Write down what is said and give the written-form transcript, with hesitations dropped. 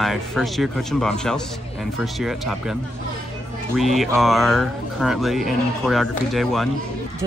My first year coaching Bombshells and first year at TopGun. We are currently in choreography day one.